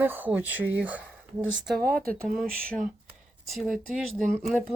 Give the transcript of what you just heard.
Не хочу їх доставати, тому що цілий тиждень не.